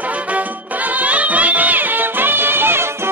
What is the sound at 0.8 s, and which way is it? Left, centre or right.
Music, right.